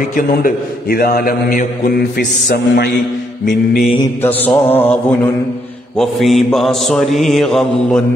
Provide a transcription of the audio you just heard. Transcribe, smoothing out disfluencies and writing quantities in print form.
ക്കുന്നുണ്ട്. ഇദാ ലം യകുൻ ഫിസ്സംഇ മിന്നീ തസാവുനുൻ വഫീ ബസരി ഗള്ളുൻ.